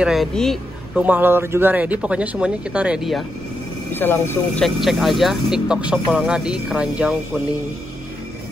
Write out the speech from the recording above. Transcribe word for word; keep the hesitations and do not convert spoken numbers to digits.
Ready, rumah loler juga ready, pokoknya semuanya kita ready ya. Bisa langsung cek-cek aja TikTok Shop kalau nggak di keranjang kuning.